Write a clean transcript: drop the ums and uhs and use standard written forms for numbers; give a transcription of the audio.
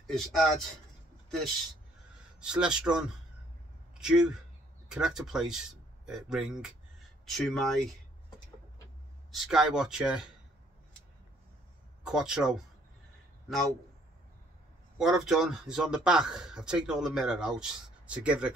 Is add this Celestron Dew connector plate ring to my Skywatcher Quattro. Now what I've done is on the back I've taken all the mirror out to give it a